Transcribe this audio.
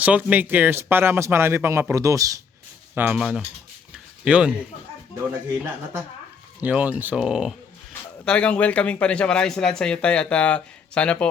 Salt makers para mas marami pang ma-produce. Tama, no? Yun. Daw naghina na ta. Yun. So, talagang welcoming pa rin siya. Maraming salamat sa inyo, Tay. At sana po.